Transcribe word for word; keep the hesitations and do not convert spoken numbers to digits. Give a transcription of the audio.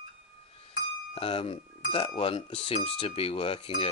Um, that one seems to be working.